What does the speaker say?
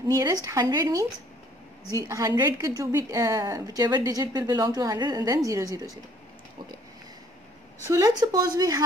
Nearest 100 means 100 के जो भी whichever digit will belong to 100 and then 0 0 0. Okay. So let's suppose we